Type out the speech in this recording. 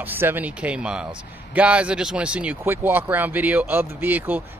70K miles. Guys, I just want to send you a quick walk around video of the vehicle.